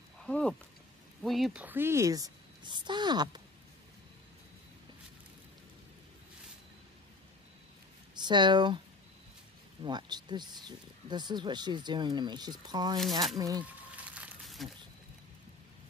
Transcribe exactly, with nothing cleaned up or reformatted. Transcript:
Hope, will you please stop? So, watch this. This is what she's doing to me. She's pawing at me.